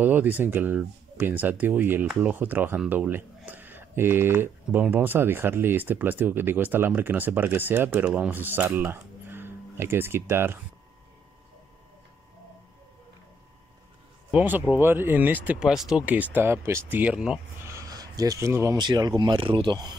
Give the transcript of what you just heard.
Dicen que el pensativo y el flojo trabajan doble. Vamos a dejarle este plástico, que digo, este alambre que no sé para qué sea, pero vamos a usarla. Hay que desquitar. Vamos a probar en este pasto que está pues tierno. Ya después nos vamos a ir a algo más rudo.